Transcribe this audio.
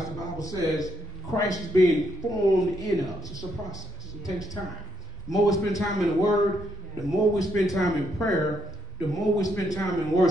The Bible says Christ is being formed in us. It's a process. It takes time. The more we spend time in the Word, the more we spend time in prayer, the more we spend time in worship.